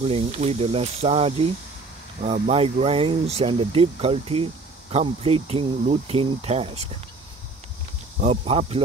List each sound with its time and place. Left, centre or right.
0.0 s speech: right
8.2 s speech: right